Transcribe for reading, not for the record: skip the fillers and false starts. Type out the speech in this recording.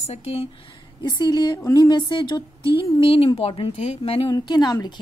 सकें, इसीलिए उन्हीं में से जो तीन मेन इंपॉर्टेंट थे मैंने उनके नाम लिखे।